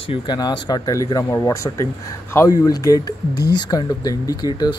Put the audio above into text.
You can ask our Telegram or WhatsApp team how you will get these kind of the indicators.